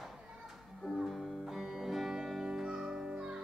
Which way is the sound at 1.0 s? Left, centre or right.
Centre.